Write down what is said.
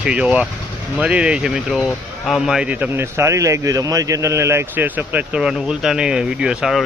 જોવા મળી રહી છે. મિત્રો, આ માહિતી તમને સારી લાગી હોય તો અમારી ચેનલને like, share, subscribe કરવાનું ભૂલતા નહીં. વિડીયો સારો.